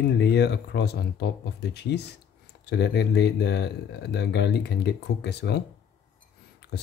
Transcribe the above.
Layer across on top of the cheese so that the garlic can get cooked as well, because